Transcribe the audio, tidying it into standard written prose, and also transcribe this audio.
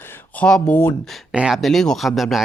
ข้อมูลนะครับในเรื่องของคำทำนาย